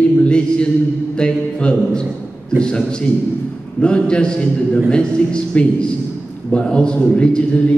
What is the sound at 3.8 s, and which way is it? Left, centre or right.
A man's voice, centre.